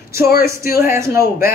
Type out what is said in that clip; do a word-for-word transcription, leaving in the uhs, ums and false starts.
Taurus still has no